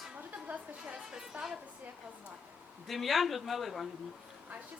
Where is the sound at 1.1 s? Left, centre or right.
Centre.